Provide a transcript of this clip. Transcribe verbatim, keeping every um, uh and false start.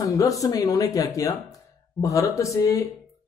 संघर्ष में इन्होंने क्या किया, भारत से।